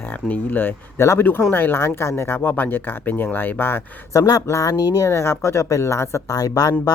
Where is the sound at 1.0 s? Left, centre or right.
Left.